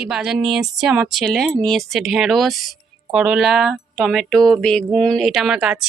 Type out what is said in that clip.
বাজার নিয়ে এসছে আমার ছেলে, নিয়ে এসছে ঢেঁড়স, করলা, টমেটো, বেগুন। এটা আমার গাছ।